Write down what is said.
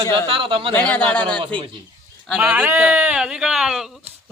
જતા રહો, તમને હેરાન ના ઘણા દાડા નથી. કરો વસમોજી. અને મારે હજી ઘણા.